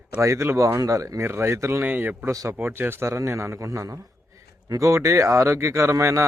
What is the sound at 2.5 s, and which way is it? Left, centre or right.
Speech, right.